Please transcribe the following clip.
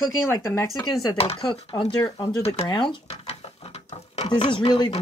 Cooking like the Mexicans that they cook under the ground. This is really the